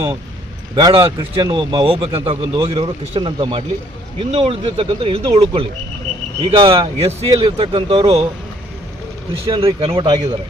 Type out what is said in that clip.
ಬೇಡ, ಕ್ರಿಶ್ಚಿಯನ್ ಹೋಗ್ಬೇಕಂತ ಒಂದು ಹೋಗಿರೋರು ಕ್ರಿಶ್ಚಿಯನ್ ಅಂತ ಮಾಡಲಿ. ಹಿಂದೂ ಉಳಿದಿರ್ತಕ್ಕಂಥ ಹಿಂದೂ ಉಳ್ಕೊಳ್ಳಿ. ಈಗ SCಯಲ್ಲಿ ಇರ್ತಕ್ಕಂಥವ್ರು ಕ್ರಿಶ್ಚಿಯನ್ರಿಗೆ ಕನ್ವರ್ಟ್ ಆಗಿದ್ದಾರೆ.